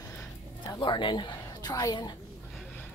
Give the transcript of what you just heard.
They're learning, trying.